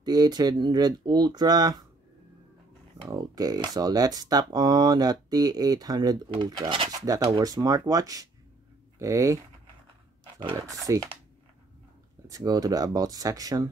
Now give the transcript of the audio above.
T800 Ultra. Okay, so let's tap on the T800 Ultra. Is that our smartwatch? Okay, so let's see. Let's go to the about section.